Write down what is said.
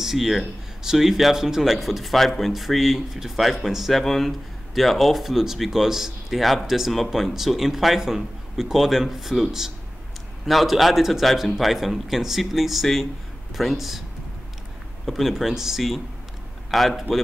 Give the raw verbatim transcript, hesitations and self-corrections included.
See here. So if you have something like forty-five point three, fifty-five point seven, they are all floats because they have decimal points. So in Python, we call them floats. Now to add data types in Python, you can simply say print, open a parenthesis, add whatever.